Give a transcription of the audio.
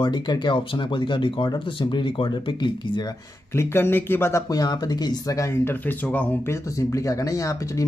Recording करके option आपको दिखा रिकॉर्डर, तो सिंपली रिकॉर्डर पे क्लिक कीजिएगा। क्लिक करने के बाद आपको यहाँ पे देखिए इस तरह का इंटरफेस होगा होम पेज। तो सिंपली क्या करना है, यहाँ पे चलिए।